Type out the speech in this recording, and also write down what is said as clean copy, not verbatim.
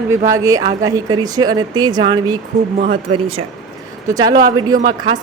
વિભાગે આગાહી કરી છે અને તે જાણવી ખૂબ મહત્વની છે. તો ચાલો, આ વિડીયોમાં ખાસ.